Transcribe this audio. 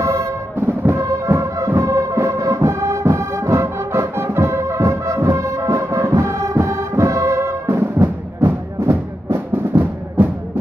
(no speech)